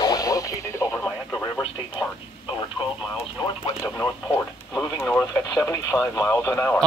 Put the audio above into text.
Was located over Myakka River State Park, over 12 miles northwest of Northport, moving north at 75 miles an hour.